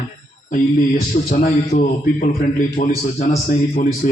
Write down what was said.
ಇಲ್ಲಿ ಎಷ್ಟು ಚೆನ್ನಾಗಿತ್ತು, people friendly police, ಜನಸ್ನೇಹಿ ಪೊಲೀಸು.